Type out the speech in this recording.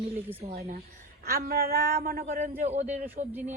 নিলে কিছু হয় না। আমরা মনে করেন যে ওদের সবজি নিয়ে।